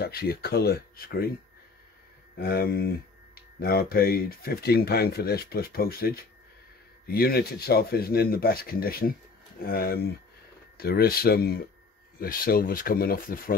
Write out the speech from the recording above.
Actually a colour screen. Now I paid £15 for this plus postage. The unit itself isn't in the best condition. There is some, the silver's coming off the front.